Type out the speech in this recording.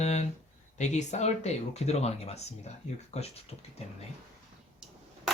백이 쌓을 때 이렇게 들어가는 게 맞습니다. 이렇게까지 두텁기 때문에.